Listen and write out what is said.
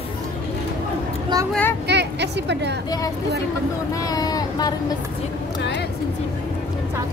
Lawe kayak esi pada DST sing metune maring masjid kae sing.